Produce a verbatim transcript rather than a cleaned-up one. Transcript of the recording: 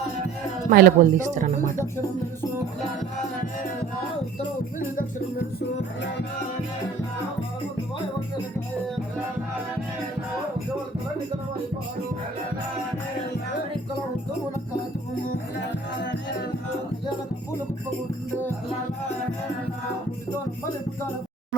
మైలపోలు తీస్తారన్నమాట.